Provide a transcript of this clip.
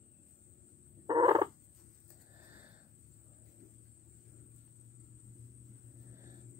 (no speech)